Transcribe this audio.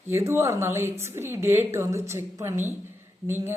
எதுவாக இருந்தாலும் expiry date வந்து செக் பண்ணி நீங்கள்.